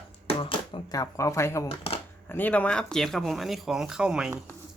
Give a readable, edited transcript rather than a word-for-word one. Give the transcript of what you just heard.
อ๋อต้องกราบขออภัยครับผม อันนี้เรามาอัปเกรดครับผม อันนี้ของเข้าใหม่